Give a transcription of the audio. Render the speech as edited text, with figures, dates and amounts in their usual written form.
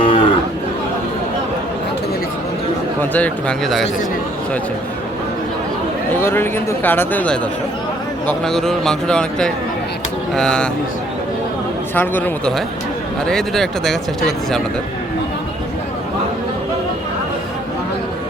50 একটু ভাঙিয়ে জায়গা চাইছে, 6। এই গরুগুলি কিন্তু কাটাতেও যায় দর্শক। বকনা গরুর মাংসটা অনেকটাই ষাঁড় গরুর মতো হয়। আর এই দুটো একটা দেখার চেষ্টা করতেছি আপনাদের।